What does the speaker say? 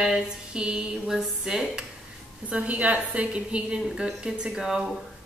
He was sick, so he got sick and he didn't get to go.